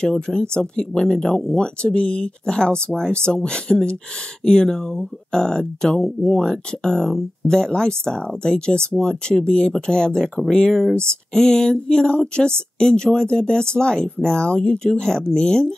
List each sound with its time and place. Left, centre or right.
0.0 s speech: centre